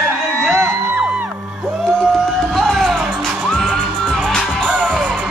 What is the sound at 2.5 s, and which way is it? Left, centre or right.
Music, centre.